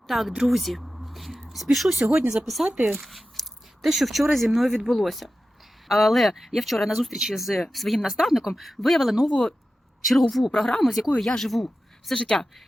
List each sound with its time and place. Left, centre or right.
0.1 s speech: centre
0.4 s a sound: centre
1.7 s speech: centre
12.1 s speech: left